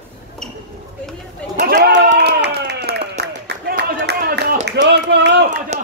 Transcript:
好球！好球！好球！好球！好球！